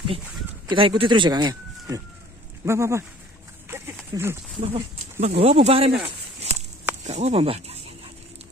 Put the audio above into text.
Kita ikuti terus ya, Kang ya. Mbah, Mbah, Mbah. Mbah, Mbah, Mbah, gak apa, Mbah, Mbah. Gak apa, Mbah.